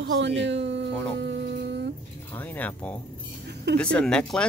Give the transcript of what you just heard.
Honu. Pineapple. This is a necklace.